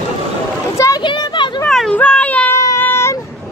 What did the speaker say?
We're talking about Ryan! Ryan!